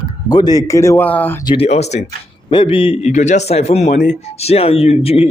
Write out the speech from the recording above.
Go dey kerewa Judy Austin. Maybe you go just siphon money, she and you.